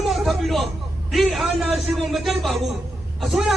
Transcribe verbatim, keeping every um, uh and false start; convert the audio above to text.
ထပ်ပြီးတော့ဒီအာဏာရှင်ကိုမကြိုက်ပါဘူး။အစိုးရ။